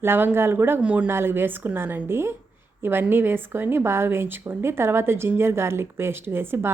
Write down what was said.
లవంగాలు కూడా ఒక 3-4 వేసుకున్నానండి. ఇవన్నీ వేసుకొని బాగా వేయించుకోండి. తర్వాత ginger garlic paste వేసి బాగా.